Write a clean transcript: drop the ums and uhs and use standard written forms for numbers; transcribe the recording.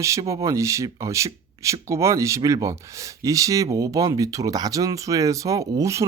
15번, 19번, 21번, 25번 밑으로 낮은 수에서 5수는.